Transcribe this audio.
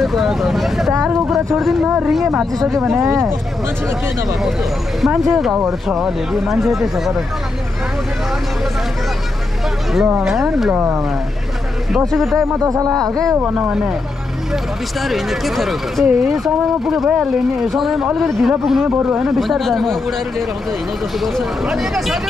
टायरको कुरा छोडिदिनु न, रिङै भाँचिसक्यो भने। मान्छेको घाउहरू छ अलिअलि, मान्छे त्यसो गर। ल म्यान, ल म्यान, दसैँको टाइममा दसैँ लगायो क्या यो भन भने। बिस्तारै हिँड्ने के फरक पर्छ? त्यही समयमा पुग्यो भइहाल्यो नि, समयमा अलिकति ढिलो पुग्ने बरु होइन, बिस्तारै जाने। उडाएर लिएर आउँछ हिँड्ने जस्तो गर्छ।